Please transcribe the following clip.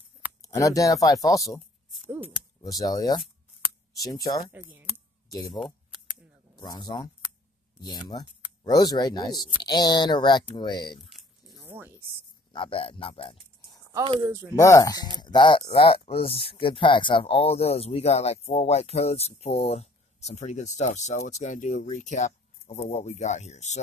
Unidentified Fossil. Ooh. Roselia. Chimchar. Again. Gigabolt. Bronzong. Yama. Roserade, nice. And Araquanid. Nice. Not bad, not bad. All those were but that was good packs. Out of all those, we got like 4 white codes. We pulled some pretty good stuff. So it's going to do a recap over what we got here. So.